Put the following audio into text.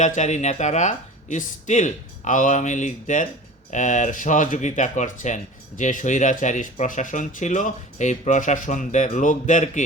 স্বৈরাচারী নেতারা স্টিল আওয়ামী লীগদের সহযোগিতা করছেন। যে স্বৈরাচারী প্রশাসন ছিল, এই প্রশাসনদের লোকদেরকে।